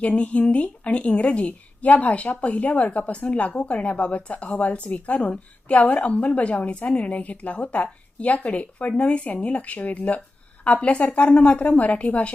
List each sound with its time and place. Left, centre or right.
0.0 s a woman's voice: left